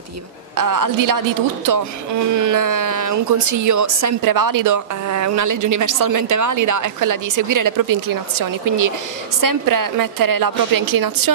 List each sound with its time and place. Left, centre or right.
0.6 s speech: right